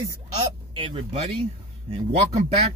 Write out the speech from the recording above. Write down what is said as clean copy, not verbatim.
Is up, everybody, and welcome back.